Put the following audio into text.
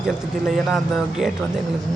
இல்லை. ஏன்னா அந்த கேட் வந்து எங்களுக்கு.